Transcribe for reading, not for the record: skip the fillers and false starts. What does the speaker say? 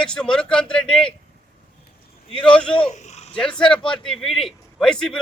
అధ్యక్షుడు మనుక్రాంత్ రెడ్డి ఈరోజు జనసేన పార్టీ వీడి వైసీపీ.